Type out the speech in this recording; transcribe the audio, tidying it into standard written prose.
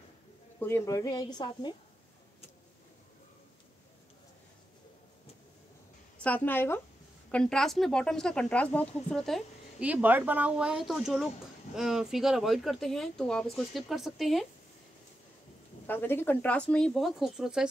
पूरी एम्ब्रॉयडरी आएगी साथ में। साथ में आएगा कंट्रास्ट में बॉटम, इसका कंट्रास्ट बहुत खूबसूरत है। ये बर्ड बना हुआ है तो जो लोग फिगर अवॉइड करते हैं तो आप इसको स्किप कर सकते हैं। साथ में देखिए कंट्रास्ट में ही बहुत खूबसूरत सा।